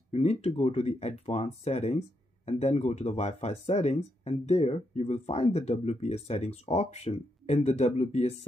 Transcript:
You need to go to the advanced settings and then go to the Wi-Fi settings, and there you will find the WPA settings option. In the WPA